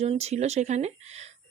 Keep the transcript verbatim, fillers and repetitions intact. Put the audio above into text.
ছিল সেখানে।